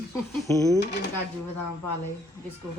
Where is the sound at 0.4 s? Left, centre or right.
Centre.